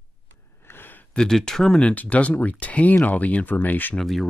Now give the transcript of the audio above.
The determinant doesn't retain all the information of the